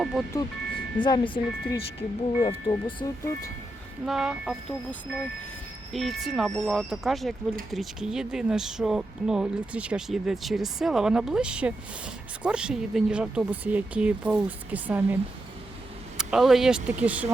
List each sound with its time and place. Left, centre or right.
0.0 s speech: centre
1.0 s speech: centre
4.0 s speech: centre
16.1 s speech: centre